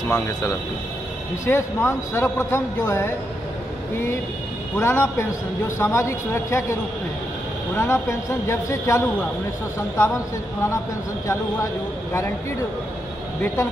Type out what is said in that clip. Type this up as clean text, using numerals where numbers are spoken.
मांग है सर आपकी? विशेष मांग सर्वप्रथम जो है कि पुराना पेंशन जो सामाजिक सुरक्षा के रूप में है, पुराना पेंशन जब से चालू हुआ 1957 से पुराना पेंशन चालू हुआ, जो गारंटीड वेतन।